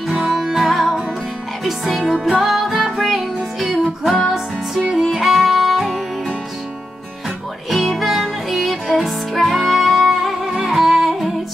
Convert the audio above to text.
Know now, every single blow that brings you close to the edge won't even leave a scratch.